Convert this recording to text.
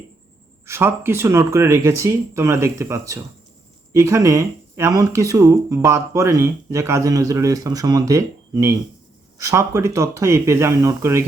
সব কিছু নোট করে রেখেছি, তোমরা দেখতে পাচ্ছ। এখানে এমন কিছু বাদ পড়েনি যে কাজী নজরুল ইসলাম সম্বন্ধে নেই। সবকটি তথ্য এই পেজে আমি নোট করে রেখেছি।